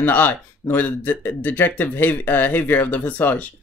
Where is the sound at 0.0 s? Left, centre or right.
Left.